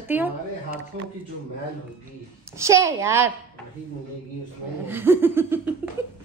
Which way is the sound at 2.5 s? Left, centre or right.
Centre.